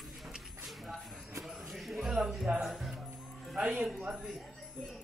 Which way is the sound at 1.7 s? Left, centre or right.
Centre.